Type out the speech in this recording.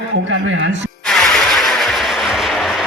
องค์การบริหาร